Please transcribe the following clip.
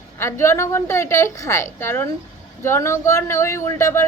আর জনগণ তো এটাই খায়, কারণ জনগণ ওই উল্টাপাল্টা।